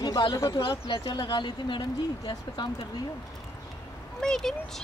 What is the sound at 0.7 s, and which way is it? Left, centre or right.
Speech, left.